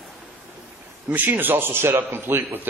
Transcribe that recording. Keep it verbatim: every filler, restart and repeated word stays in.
The machine is also set up complete with